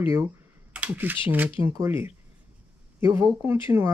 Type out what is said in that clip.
O que tinha que encolher. Eu vou continuar.